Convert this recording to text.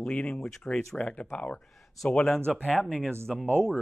Leading, which creates reactive power. So what ends up happening is the motor.